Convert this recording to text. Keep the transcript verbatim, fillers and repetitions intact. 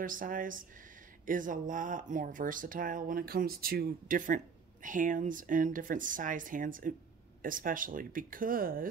Size is a lot more versatile when it comes to different hands and different sized hands, especially because.